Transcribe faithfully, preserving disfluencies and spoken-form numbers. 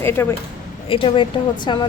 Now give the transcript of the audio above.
এটা এটা ওয়েটটা হচ্ছে আমাদের।